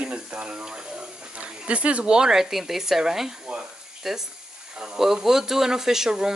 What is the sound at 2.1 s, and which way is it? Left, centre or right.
Speech, centre.